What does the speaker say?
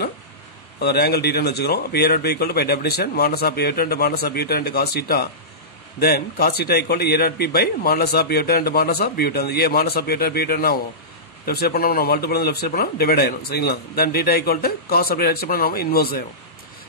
அதோட angle தீட்டான்னு வச்சுக்கிறோம். அப்போ A dot B equal to, by definition, modulus of A vector into modulus of B vector into cos theta. Then cos theta equal to A dot B by modulus of A vector into modulus of B vector. அந்த A modulus of A vector B vector என்ன ஆகும்? Left side பண்ணோம், multiple left side பண்ணால் divide ஆயிடும், சரிங்களா? Then theta equal to cos அப்படி right side பண்ணால் நம்ம inverse ஆயிரும்.